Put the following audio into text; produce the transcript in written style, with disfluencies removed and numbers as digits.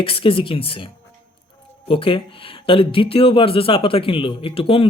X KG কিনছে, ওকে। তাহলে দ্বিতীয়বার যে চা পাতা কিনলো একটু কম।